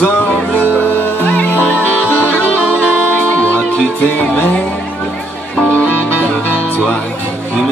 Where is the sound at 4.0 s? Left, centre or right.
Left.